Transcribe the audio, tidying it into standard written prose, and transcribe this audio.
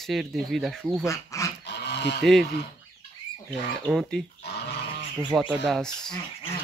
Ser devido à chuva que teve ontem, por volta das